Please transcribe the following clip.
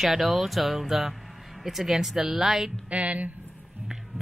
Shadow, so it's against the light, and